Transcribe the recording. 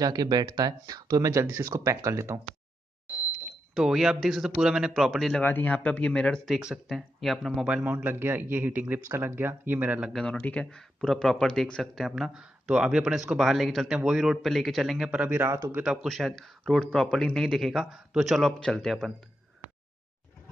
जाके बैठता है। तो मैं जल्दी से इसको पैक कर लेता हूँ। तो ये आप देख सकते हो पूरा मैंने प्रॉपर्ली लगा दिया। यहाँ पे आप ये मिरर्स देख सकते हैं, ये अपना मोबाइल माउंट लग गया, ये हीटिंग ग्रिप्स का लग गया, ये मिरर लग गया दोनों, ठीक है। पूरा प्रॉपर देख सकते हैं अपना। तो अभी अपन इसको बाहर लेके चलते हैं, वही रोड पे लेके चलेंगे, पर अभी रात हो गई तो आपको शायद रोड प्रॉपरली नहीं दिखेगा। तो चलो अब चलते हैं अपन।